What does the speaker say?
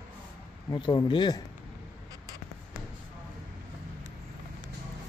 موتور مليح.